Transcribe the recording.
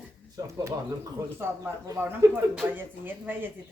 ชอบบ่เว้านำคน สอบมาเบาๆน้ำคนว่าอย่าสิเห็นไว้อย่าสิ